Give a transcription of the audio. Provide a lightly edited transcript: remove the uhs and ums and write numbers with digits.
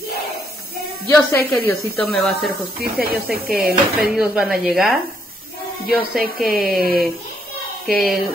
Yo sé que Diosito me va a hacer justicia, yo sé que los pedidos van a llegar, yo sé que